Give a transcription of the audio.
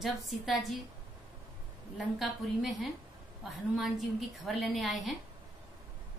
जब सीता जी लंकापुरी में हैं और हनुमान जी उनकी खबर लेने आए हैं।